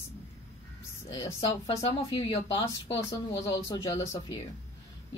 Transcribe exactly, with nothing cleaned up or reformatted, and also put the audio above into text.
So for some of you, your past person was also jealous of you.